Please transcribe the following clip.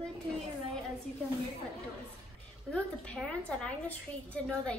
To your right as you come to the front doors. We want the parents at Agnes Creek to know that.